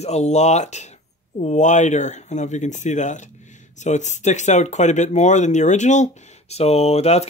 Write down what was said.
A lot wider. I don't know if you can see that. So it sticks out quite a bit more than the original. So that's